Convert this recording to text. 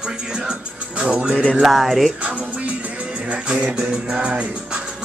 Roll it and light it. And I can't deny it.